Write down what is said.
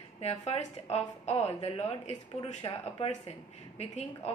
Now, first of all, the Lord is Purusha, a person. We think of